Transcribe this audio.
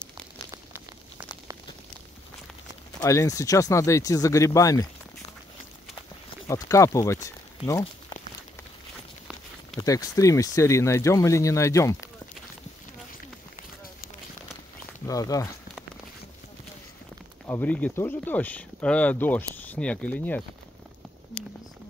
Алин, сейчас надо идти за грибами. Откапывать. Ну, это экстрим из серии «Найдем или не найдем». Да, да. А в Риге тоже дождь? Дождь, снег или нет?